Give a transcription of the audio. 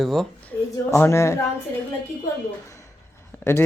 এই যে ওখানে ওষুধগুলো আনছেন, এগুলো কি করবো? এটি।